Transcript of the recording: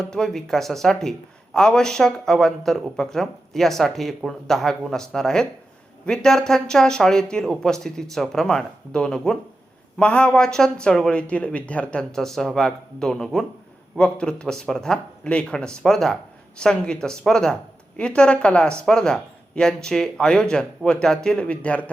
विकासासाठी आवश्यक अवांतर उपक्रम यासाठी एकूण 10 गुण असणार आहेत. विद्यार्थ्यांच्या शाळेतील उपस्थितीचं प्रमाण 2 गुण. महावाचन चळवळीतील विद्यार्थ्यांचा सहभाग 2 गुण. वक्तृत्व स्पर्धा, लेखन स्पर्धा, संगीत स्पर्धा, इतर कला स्पर्धा यांचे आयोजन व त्यातील विद्यार्थ्यांना.